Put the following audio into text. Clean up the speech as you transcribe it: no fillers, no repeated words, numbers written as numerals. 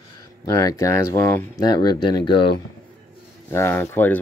Alright guys, well, that rip didn't go quite as